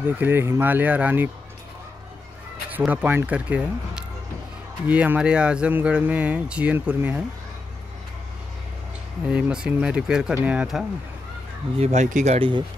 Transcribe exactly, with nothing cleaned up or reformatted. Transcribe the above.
देख लीजिए हिमालय रानी soda point करके है। ये हमारे आजमगढ़ में जीएनपुर में है। ये मशीन मैं रिपेयर करने आया था। ये भाई की गाड़ी है।